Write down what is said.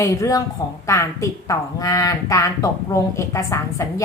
ในเรื่องของการติดต่องาน การตกลงเอกสารสัญญา